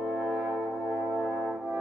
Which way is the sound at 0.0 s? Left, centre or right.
Centre.